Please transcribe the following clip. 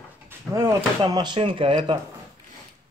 Ну и вот эта машинка, это